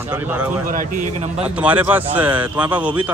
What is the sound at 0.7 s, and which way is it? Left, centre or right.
Speech, right.